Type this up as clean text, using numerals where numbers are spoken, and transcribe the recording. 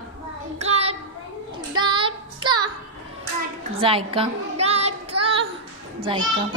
जायका। जायका।